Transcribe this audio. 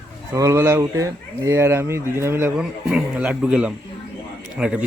সকালবেলা উঠে এ আর আমি দুজনে মিলে এখন লাড্ডু গেলাম। আর একটা।